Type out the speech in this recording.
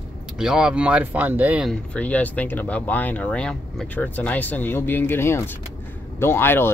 Y'all have a mighty fine day, and for you guys thinking about buying a Ram, make sure it's a nice one and you'll be in good hands. Don't idle.